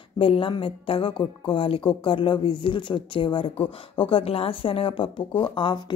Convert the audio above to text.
బెల్లం మెత్తగా కొట్టుకోవాలి కుక్కర్లో విజిల్స్ వచ్చే వరకు. ఒక గ్లాస్ శనగపప్పుకు హాఫ్.